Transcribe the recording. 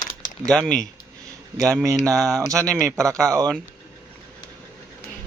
Gami. Gami na unsa ni may para kaon?